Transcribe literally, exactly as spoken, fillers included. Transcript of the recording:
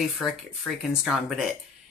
Frick, freaking strong, but it